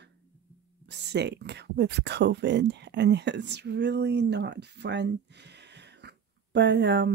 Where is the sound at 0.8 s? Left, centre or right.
Right.